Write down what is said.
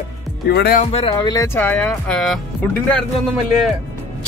ഇവിടെ ആകുമ്പോ രാവിലെ ചായ, ഫുഡിന്റെ കാര്യത്തിലൊന്നും വലിയ.